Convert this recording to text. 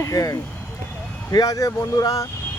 ঠিক আছে বন্ধুরা।